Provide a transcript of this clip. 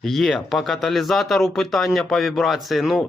Є по каталізатору питання по вібрації. Ну,